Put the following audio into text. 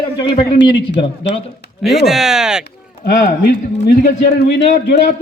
আমি chocolate packet নিয়ে নিচ্ছি, দাঁড়াও দাঁড়াও তো। এই দেখ। হ্যাঁ, মিউজিক্যাল চেয়ারের উইনার, জোরে হাত।